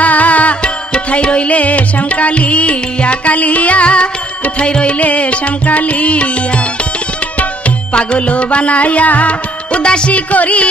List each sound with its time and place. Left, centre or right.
0.0 s music: left
7.9 s music: left